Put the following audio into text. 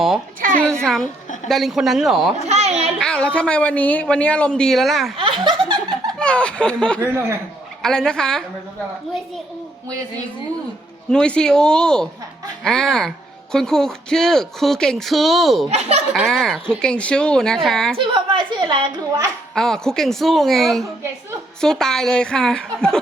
ชื่อซ้ำดารินคนนั้นเหรอ ใช่ไง อ้าวแล้วทำไมวันนี้อารมณ์ดีแล้วล่ะ อะไรนะคะ งวยซีอู นุยซีอู คุณครูชื่อครูเก่งสู้ครูเก่งสู้นะคะ ชื่อพม่าชื่ออะไรครูวะ ครูเก่งสู้ไง ครูเกสู้ สู้ตายเลยค่ะ